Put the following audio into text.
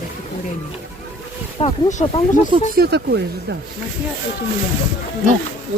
Так, ну що, там вже Ну тут все такое же, да. Смотря это не надо. Ну,